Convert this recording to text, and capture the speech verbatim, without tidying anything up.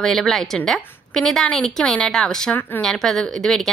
Available ആയിട്ടുണ്ട്. പിന്നെ ഇതാണ് എനിക്ക് മെയിനായിട്ട് ആവശ്യം. ഞാനിപ്പോൾ അത് ഇത് മേടിക്കാൻ.